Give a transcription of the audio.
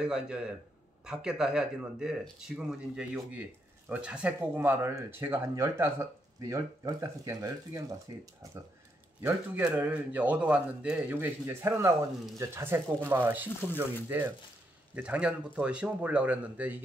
저희가 이제 밖에다 해야 되는데 지금은 이제 여기 자색 고구마를 제가 한 15개인가 12개인가 3, 5, 12개를 이제 얻어왔는데 이게 이제 새로 나온 이제 자색 고구마 신품종인데 이제 작년부터 심어보려고 그랬는데.